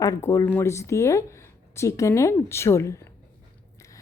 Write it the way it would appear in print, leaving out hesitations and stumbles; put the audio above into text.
আর গোলমরিচ দিয়ে চিকেনের ঝোল।